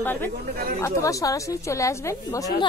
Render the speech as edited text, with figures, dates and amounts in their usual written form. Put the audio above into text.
পারবেন, অথবা সরাসরি চলে আসবেন বসুন্ধরা।